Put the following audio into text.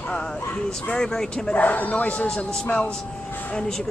He's very, very timid about the noises and the smells, and as you can